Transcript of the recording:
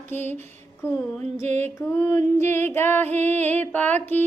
কুঞ্জে কুঞ্জে গাহে পাখি।